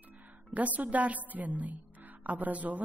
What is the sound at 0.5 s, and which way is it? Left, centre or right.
Speech, right.